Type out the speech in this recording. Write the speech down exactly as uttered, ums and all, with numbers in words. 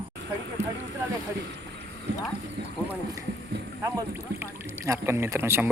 आपण मित्रांनो शंभर.